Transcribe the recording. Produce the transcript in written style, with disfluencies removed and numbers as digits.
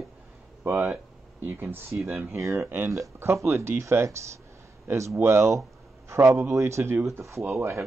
But you can see them here, and a couple of defects as well, probably to do with the flow. I have